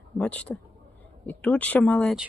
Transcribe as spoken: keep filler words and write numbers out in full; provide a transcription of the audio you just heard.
Бачите? І тут ще малеча.